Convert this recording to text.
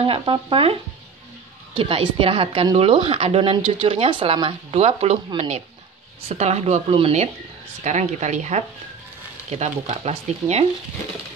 Nggak apa-apa. Kita istirahatkan dulu adonan cucurnya selama 20 menit. Setelah 20 menit, sekarang kita lihat, kita buka plastiknya.